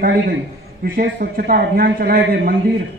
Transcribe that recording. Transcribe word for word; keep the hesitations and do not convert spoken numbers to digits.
निकाली गई। विशेष स्वच्छता अभियान चलाए गए। मंदिर।